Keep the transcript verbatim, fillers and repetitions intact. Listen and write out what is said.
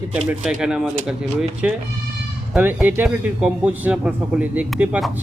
ট্যাবলেটটা এখানে আমাদের কাছে রয়েছে। তাহলে এই ট্যাবলেটটির কম্পোজিশন আপনারা সকলেই দেখতে পাচ্ছেন।